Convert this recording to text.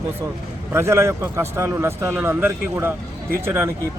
కోసం ప్రజల యొక్క కష్టాలు నష్టాలను అందరికీ కూడా తీర్చడానికి.